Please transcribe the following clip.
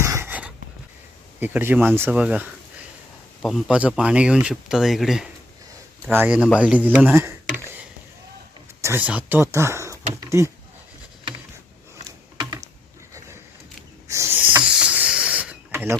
इकडची माणसं बघा, पंपाचं पाणी घेऊन शिपतात इकडे. तर आईनं बालडी दिलं ना, तर जातो आता वरती. ह्याला.